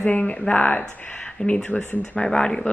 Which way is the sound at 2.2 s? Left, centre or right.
Centre.